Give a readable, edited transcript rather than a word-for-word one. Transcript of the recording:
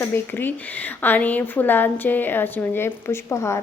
Bakery आणि फुलांचे असे म्हणजे पुष्पहार.